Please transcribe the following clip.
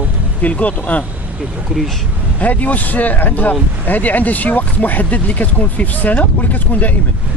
كاين الكوطو. كاين العكريش. هذه واش عندها، هذه عندها شي وقت محدد اللي كتكون فيه في السنة ولا كتكون دائما؟